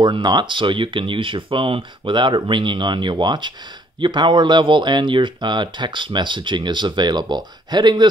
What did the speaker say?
Or not, so you can use your phone without it ringing on your watch. Your power level and your text messaging is available. Heading this